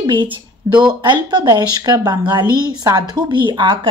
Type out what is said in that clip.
बीच दो अल्पवयस्क बंगाली साधु भी आकर।